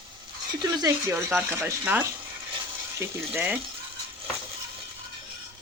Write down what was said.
Sütümüzü ekliyoruz arkadaşlar. Bu şekilde.